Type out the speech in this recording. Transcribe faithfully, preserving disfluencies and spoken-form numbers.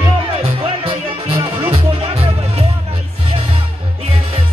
La escuela y el tiraflujo ya le metió a la izquierda y el